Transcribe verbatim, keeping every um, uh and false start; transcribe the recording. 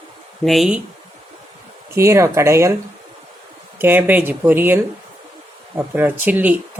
நெய், கீரை கடையல், கேபேஜ் பொரியல், அப்புறம் சில்லி.